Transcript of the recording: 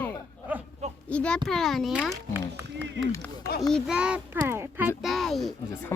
2대 8 아니야? 응. 2대 8, 8대 2. 이제 3.